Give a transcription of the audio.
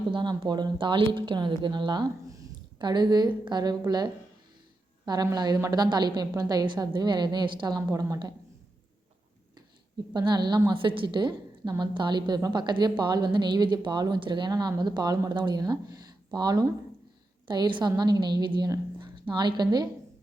தான் நான் போடணும், தாளிக்கணும். அதுக்கு நல்லா கடுகு, கருவேப்பிலை, வரமிளகாய் இது மட்டும் தான் தாளிப்பேன் எப்பவும் தயிர் சாதத்துக்கு. வேறு எதுவும் எக்ஸ்ட்ராலாம் போட மாட்டேன். இப்போ தான் நல்லா மசிச்சுட்டு நம்ம வந்து தாளிப்பு இது பண்ணோம். பக்கத்துலேயே பால் வந்து நெய்வேத்திய பாலும் வச்சுருக்கேன். ஏன்னா நான் வந்து பால் மட்டும் தான் குடிக்கிறேன்னா பாலும் தயிர் சாதம் தான் நீங்கள் நெய்வேத்தியம். நாளைக்கு வந்து.